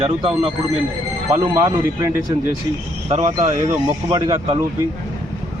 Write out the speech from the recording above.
జరుగుతూ ఉన్నప్పుడు మేము పలుమార్లు రిప్రజెంటేషన్ చేసి తర్వాత ఏదో మొక్కుబడిగా తలూపి.